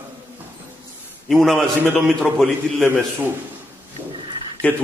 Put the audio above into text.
Ήμουνα μαζί με τον Μητροπολίτη Λεμεσού και του